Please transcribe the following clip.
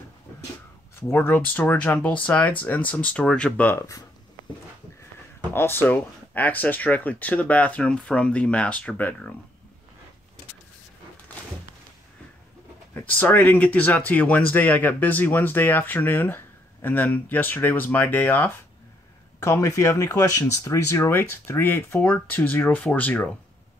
With wardrobe storage on both sides and some storage above. Also, access directly to the bathroom from the master bedroom. Sorry I didn't get these out to you Wednesday. I got busy Wednesday afternoon, and then yesterday was my day off. Call me if you have any questions, 308-384-2040.